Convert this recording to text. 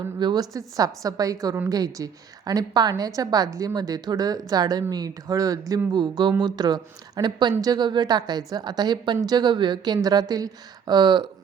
व्यवस्थित साफसफाई करून घ्यायची आणि पाण्याच्या बादलीमध्ये थोडं जाडं मीठ, हळद, लिंबू, गोमूत्र आणि पंचगव्य टाकायचं. आता हे पंचगव्य केंद्रातील.